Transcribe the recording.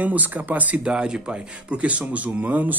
Temos capacidade, Pai, porque somos humanos.